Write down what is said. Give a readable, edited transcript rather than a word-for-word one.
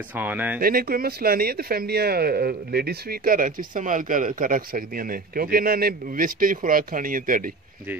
آسان اے۔ نہیں، نہیں، کوئی مسئلہ نہیں اے۔ تے فیملیاں، لیڈیز وی گھراں چ استعمال کر رکھ سکدیاں نیں، کیونکہ ایہناں نے ویسٹیج خوراک کھانی اے تہاڈی۔ جی۔